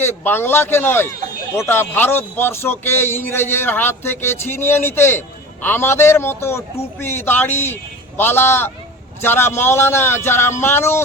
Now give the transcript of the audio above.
বাংলাকে নয়, গোটা ভারতবর্ষকে ইংরেজের হাত থেকে ছিনিয়ে নিতে আমাদের মতো টুপি দাড়ি বালা যারা মাওলানা, যারা মানুষ।